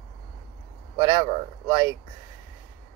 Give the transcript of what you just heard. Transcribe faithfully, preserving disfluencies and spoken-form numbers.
Whatever. Like,